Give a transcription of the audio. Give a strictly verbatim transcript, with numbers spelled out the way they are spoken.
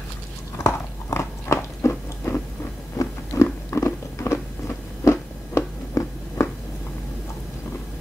(no speech)